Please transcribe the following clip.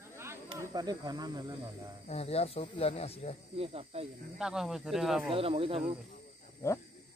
ଏ party final ହେଲେ ନହେଲା। ୟାର ସବୁ ପିଲା ନି ଆସିବେ। ଏନ୍ତା କହିବ ଥରେ ହବ।